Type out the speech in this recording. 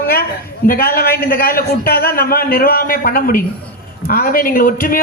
இந்த காதில் வாங்கிட்டு இந்த காதில் கூப்பிட்டாதான் நம்ம நிர்வாகமே பண்ண முடியும். ஆகவே நீங்கள் ஒற்றுமையோடு.